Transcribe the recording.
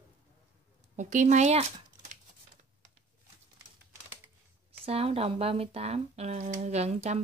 Một ký mấy á. 6 đồng 38 là gần trăm.